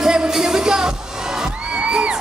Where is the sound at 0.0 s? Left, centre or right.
Centre.